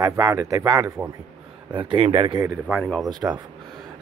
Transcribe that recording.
I found it. They found it for me. A team dedicated to finding all this stuff.